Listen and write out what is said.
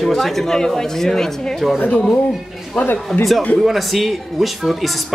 She was checking all the menu and to order. I don't know. So we want to see which food is